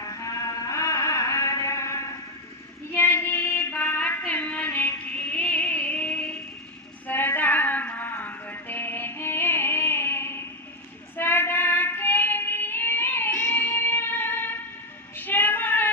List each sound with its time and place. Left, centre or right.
0.0 s music: left
2.9 s child singing: left
4.3 s music: left
7.1 s female singing: left
11.1 s child singing: left
15.1 s a sound: left